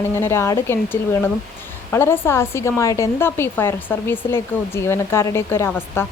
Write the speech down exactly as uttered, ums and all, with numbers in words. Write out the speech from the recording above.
ഇങ്ങനെ ഒരാട് കിണറ്റിൽ വീണതും വളരെ സാഹസികമായിട്ട്. എന്താ ഇപ്പോൾ ഈ ഫയർ സർവീസിലേക്ക് ജീവനക്കാരുടെയൊക്കെ ഒരു അവസ്ഥ.